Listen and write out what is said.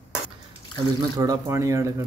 अब इसमें थोड़ा पानी ऐड कर।